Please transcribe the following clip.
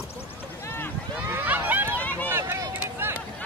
Getting beat every time. Go.